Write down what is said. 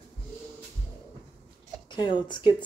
Okay, let's get